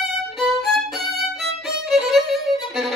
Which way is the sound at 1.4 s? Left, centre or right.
Centre.